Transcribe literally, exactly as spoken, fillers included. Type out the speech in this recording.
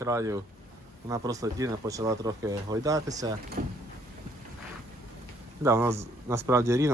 Краю. Вона просто Діна почала трохи гойдатися. Да, вона з- насправді рівна.